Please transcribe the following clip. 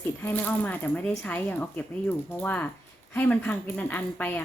สิทธิ์ให้แม่อ้อมมาแต่ไม่ได้ใช้ยังเอาเก็บไว้อยู่ เพราะว่าให้มันพังเป็นอันๆไปอะ